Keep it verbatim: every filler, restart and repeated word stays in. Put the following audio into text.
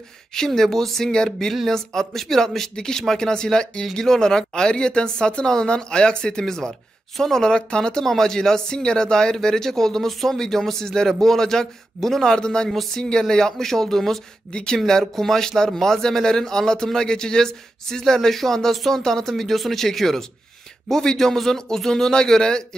Şimdi bu Singer Brilliance altmış bir altmış dikiş makinesiyle ilgili olarak ayrıyeten satın alınan ayak setimiz var. Son olarak tanıtım amacıyla Singer'e dair verecek olduğumuz son videomuz sizlere bu olacak. Bunun ardından bu Singer'le yapmış olduğumuz dikimler, kumaşlar, malzemelerin anlatımına geçeceğiz. Sizlerle şu anda son tanıtım videosunu çekiyoruz. Bu videomuzun uzunluğuna göre